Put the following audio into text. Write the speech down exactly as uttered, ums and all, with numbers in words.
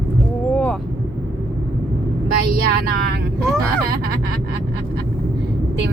โอ้ ใบยานาง เต็ม